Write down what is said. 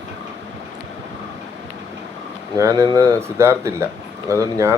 ഞാനിന്ന് സിദ്ധാർത്ഥില്ല, അതുകൊണ്ട് ഞാൻ.